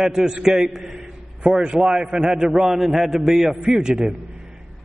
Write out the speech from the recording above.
Had to escape for his life and had to run and had to be a fugitive.